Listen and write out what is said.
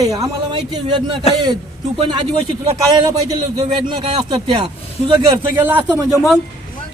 आम्हाला माहिती आहे वेदना काय आहे. तू पण आदिवासी, तुला कळायला पाहिजे वेदना काय असतात त्या. तुझं घरचं गेलं असतं म्हणजे मग.